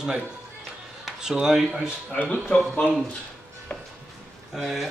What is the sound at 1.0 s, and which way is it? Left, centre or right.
Speech, centre.